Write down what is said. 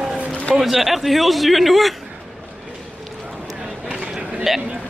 Oh, het is echt heel zuur, Noor.